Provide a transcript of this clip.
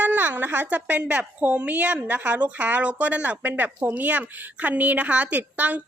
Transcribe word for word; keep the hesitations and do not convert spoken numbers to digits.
ด้านหลังนะคะจะเป็นแบบโครเมียมนะคะ ลูกค้าโลโก้ด้านหลังเป็นแบบโครเมียม คันนี้นะคะ ติดตั้ง